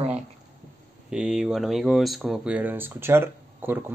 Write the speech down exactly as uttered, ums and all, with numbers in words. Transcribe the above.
Y bueno, amigos, como pudieron escuchar, cúrcuma.